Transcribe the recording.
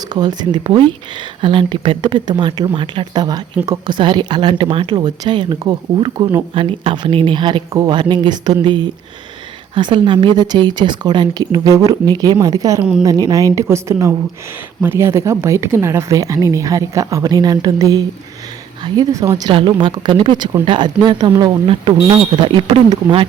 చేసుకోవాల్సింది పోయి అలాంటి పెద్ద పెద్ద మాటలు మాట్లాడతావా? ఇంకొకసారి అలాంటి మాటలు వచ్చాయనుకో ఊరుకోను అని అవని నిహారికకు వార్నింగ్ ఇస్తుంది. అసలు నా మీద చేయి చేసుకోవడానికి నువ్వెవరు? నీకేం అధికారం ఉందని నా ఇంటికి వస్తున్నావు? మర్యాదగా బయటికి నడవ్వే అని నిహారిక అవనిని అంటుంది. 5 సంవత్సరాలు మాకు కనిపించకుండా అజ్ఞాతంలో ఉన్నట్టు ఉన్నావు కదా, ఇప్పుడు ఎందుకు మా